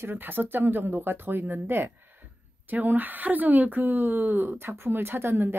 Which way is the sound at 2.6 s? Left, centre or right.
Right.